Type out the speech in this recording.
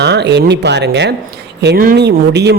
எண்ணி பாருங்க. எண்ணி முடியும்.